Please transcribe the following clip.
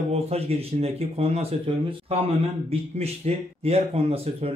Voltaj girişindeki kondansatörümüz tamamen bitmişti. Diğer kondansatör.